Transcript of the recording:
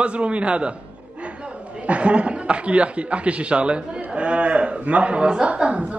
فزروا مين هذا؟ احكي احكي احكي شي شغله. مرحبا.